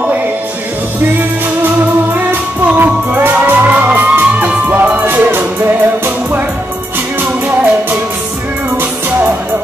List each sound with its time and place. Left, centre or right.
1.0 s music: right
2.8 s music: right